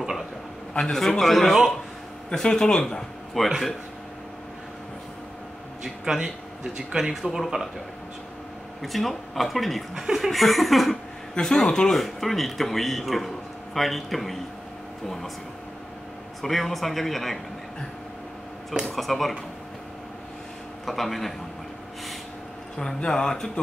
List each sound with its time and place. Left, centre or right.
0.7 s speech: centre
1.2 s speech: centre
2.3 s speech: centre
6.0 s speech: centre
8.8 s speech: centre
11.3 s speech: centre
16.3 s speech: centre
18.9 s speech: centre
20.8 s speech: centre
22.8 s speech: left